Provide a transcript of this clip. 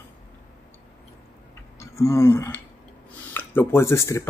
Lo puedes destripar.